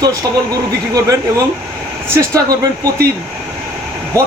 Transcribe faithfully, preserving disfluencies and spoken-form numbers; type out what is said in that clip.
সবল গরু বিক্রি করবেন এবং চেষ্টা করবেন প্রতি।